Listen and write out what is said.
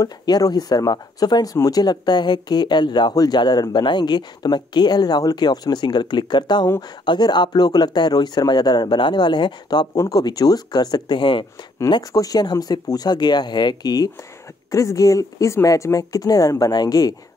या Rohit Sharma. So friends, मुझे लगता है KL Rahul ज़्यादा रन बनाएंगे, तो मैं KL Rahul के ऑप्शन में सिंगल क्लिक करता हूं। अगर आप लोगों को लगता है रोहित शर्मा ज़्यादा रन बनाने वाले हैं तो आप उनको भी चूज़ कर सकते हैं। नेक्स्ट क्वेश्चन हमसे पूछा गया है कि क्रिस गेल इस मैच में कितने रन बनाएंगे।